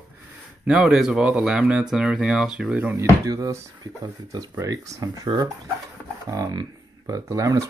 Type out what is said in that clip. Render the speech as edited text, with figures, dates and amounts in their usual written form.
Nowadays, with all the laminates and everything else, you really don't need to do this because it just breaks, I'm sure. But the laminates